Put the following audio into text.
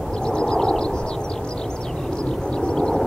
(no speech)